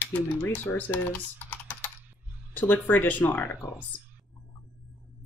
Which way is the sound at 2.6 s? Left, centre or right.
Left.